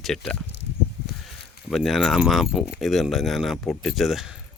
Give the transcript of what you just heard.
ചിട്ട. അപ്പം ഞാൻ ആ മാപ്പ് ഇത് കണ്ടോ, ഞാൻ ആ പൊട്ടിച്ചത്.